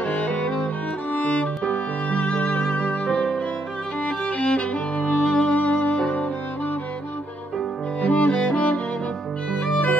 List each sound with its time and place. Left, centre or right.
0.0 s cello: left
1.1 s music: left
3.1 s music: centre
4.0 s music: left
5.2 s music: left
5.5 s music: left
5.9 s music: left
8.0 s music: left
9.6 s music: left